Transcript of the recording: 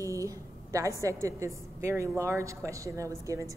We dissected this very large question that was given to